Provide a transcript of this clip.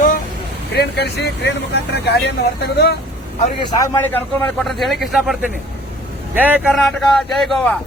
Crane ಕರೆಸಿ crane ಮುಖಾಂತರ ಗಾಡಿಯನ್ನು ಹೊರತೆಗೆದು ಅವರಿಗೆ ಸಾಗ್ ಮಾಡ್ಲಿಕ್ಕೆ ಅನುಕೂಲ ಮಾಡಿಕೊಟ್ರೆ ಅಂತ ಹೇಳಿಕ್ಕೆ ಇಷ್ಟಪಡ್ತೀನಿ. ಜೈ ಕರ್ನಾಟಕ, ಜೈ ಗೋವಾ.